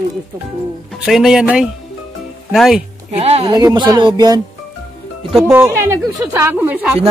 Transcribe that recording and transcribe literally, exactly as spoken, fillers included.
Gusto ko. Sa'yo na yan, Nay. Nay, ilagay mo sa loob yan. Ito po. Ilalagay sa sako, may sako.